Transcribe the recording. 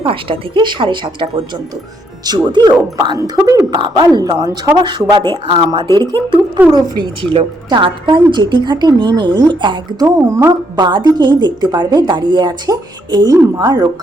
5টা থেকে 7:30 পর্যন্ত। যদিও বান্ধবীর বাবার লঞ্চ হওয়ার সুবাদে আমাদের কিন্তু পুরো ফ্রি ছিল। চাঁদপাল জেটিঘাটে নেমেই একদম বাঁদিকেই দেখতে পারবে দাঁড়িয়ে আছে এই মা রক্ষা।